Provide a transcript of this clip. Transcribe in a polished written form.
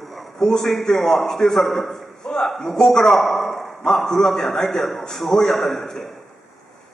交戦権は否定されてるんです。向こうからまあ来るわけはないけれども、すごいあたりに来て。